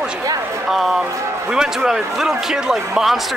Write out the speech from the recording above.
We went to a little kid like monster.